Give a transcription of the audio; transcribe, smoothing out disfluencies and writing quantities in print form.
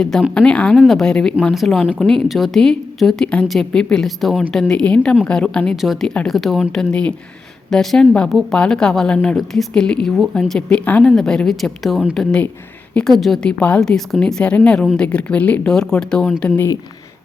ఇద్దాం అని ఆనంద భైరవి మనసులో అనుకుని జ్యోతి జ్యోతి అని చెప్పి పిలుస్తూ ఉంటుంది. ఏంటమ్మగారు అని జ్యోతి అడుగుతూ ఉంటుంది. దర్శన్ బాబు పాలు కావాలన్నాడు, తీసుకెళ్ళి ఇవ్వు అని చెప్పి ఆనంద భైరవి చెప్తూ ఉంటుంది. ఇక జ్యోతి పాలు తీసుకుని శరణ్య రూమ్ దగ్గరికి వెళ్ళి డోర్ కొడుతూ ఉంటుంది.